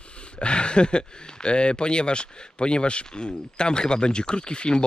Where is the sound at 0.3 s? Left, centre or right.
Left.